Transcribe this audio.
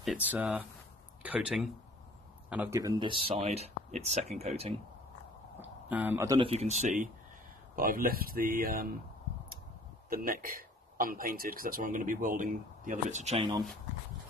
its coating, and I've given this side its second coating. I don't know if you can see, but I've left the neck unpainted because that's where I'm going to be welding the other bits of chain on.